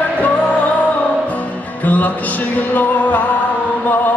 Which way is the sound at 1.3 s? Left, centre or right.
Left.